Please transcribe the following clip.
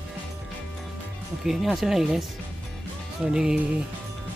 Oke, ini hasilnya ya guys. So di.